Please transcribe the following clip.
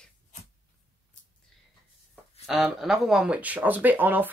Another one which I was a bit on-off